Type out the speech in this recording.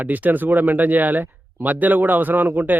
Distance కూడా maintain చేయాలి. మధ్యలో కూడా అవసరం అనుకుంటే.